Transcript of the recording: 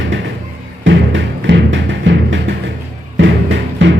(no speech)